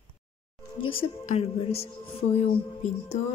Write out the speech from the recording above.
Josef Albers fue un pintor.